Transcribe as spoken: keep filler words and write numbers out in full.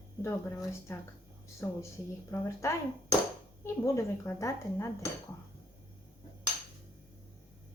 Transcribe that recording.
Добре, ось так в соусі їх провертаю і буду викладати на деко.